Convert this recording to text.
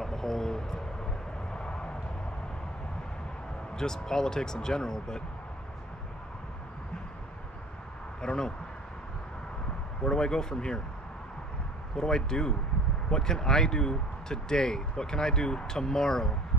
The whole just politics in general, but I don't know. Where do I go from here? What do I do? What can I do today? What can I do tomorrow?